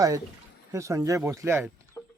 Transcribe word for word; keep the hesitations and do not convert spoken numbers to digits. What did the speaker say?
आहेत, हे संजय भोसले आहेत.